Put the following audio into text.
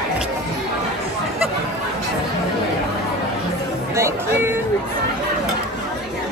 Thank you.